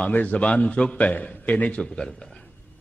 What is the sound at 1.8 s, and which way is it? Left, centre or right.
Speech, centre.